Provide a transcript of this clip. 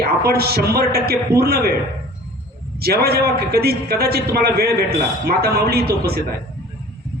आपण 100% पूर्ण वेळ जेव्हा जेव्हा कधी कदाचित तुम्हाला वेळ भेटला, माता माऊली इथं उपस्थित आहे.